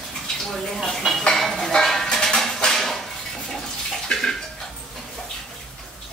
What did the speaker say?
ओले हाथ में।